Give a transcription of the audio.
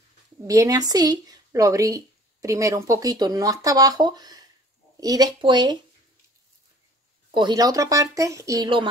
Viene así, lo abrí primero un poquito, no hasta abajo, y después cogí la otra parte y lo